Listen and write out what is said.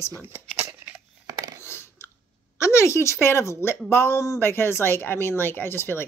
This month. I'm not a huge fan of lip balm because, like, I mean, like, I just feel like